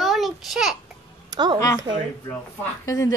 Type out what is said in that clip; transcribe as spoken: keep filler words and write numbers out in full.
Only check. Oh, okay. Kasi.